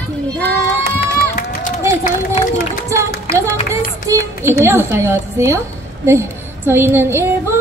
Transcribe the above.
입니다. 네, 저희는 다국적 여성 댄스팀이고요. 가까이 와주세요. 네, 저희는 일본,